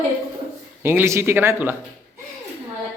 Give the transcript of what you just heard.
English येते का नाही तुला? मला.